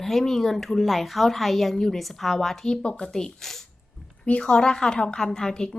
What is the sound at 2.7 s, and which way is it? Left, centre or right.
Speech, centre.